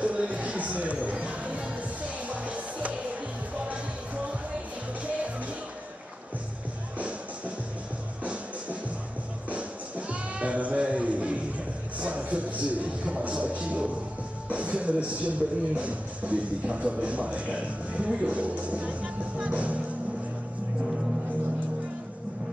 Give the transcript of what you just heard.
Lilly Kiesling. MMA, 52,2 Kilo. Fenris Gym Berlin gegen die Kampffabrik Meiningen. Here we go.